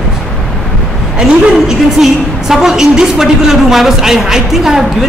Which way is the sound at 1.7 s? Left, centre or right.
Centre.